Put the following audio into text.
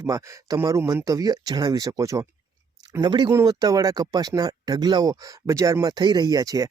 તમારું મંતવ્ય જણાવી શકો છો. નબળી ગુણવત્તાવાળા કપાસના ઢગલાઓ બજારમાં થઈ રહ્યા છે.